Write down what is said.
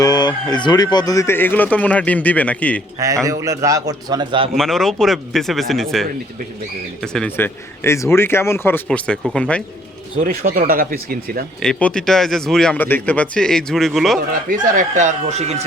তো এই ঝুড়ি পদ্ধতিতে এগুলো তো মনে হয় ডিম দিবে নাকি? হ্যাঁ, ওগুলো যা করতেছে অনেক যা। মানে ওরা উপরে বেছে বেছে নিচে। উপরে নিচে বেশি বেশি নিচে। বেছে নিচে। এই ঝুড়ি কেমন খরচ পড়ছে খোকন ভাই? ঝুড়ি 17 টাকা পিস কিনছিলাম। এই প্রতিটা যে ঝুড়ি আমরা দেখতে পাচ্ছি, এই ঝুড়িগুলো 17 টাকা পিস, আর একটা রশি কিনছি।